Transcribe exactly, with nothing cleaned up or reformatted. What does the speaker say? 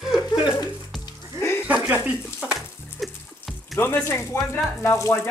La carita. ¿Dónde se encuentra la Guayana?